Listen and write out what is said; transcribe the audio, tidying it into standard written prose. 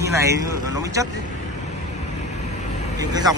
Như này nó mới chất ấy. Nhưng cái dòng.